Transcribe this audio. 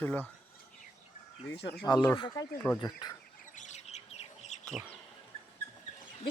ছিল আলুর প্রজেক্ট। তো।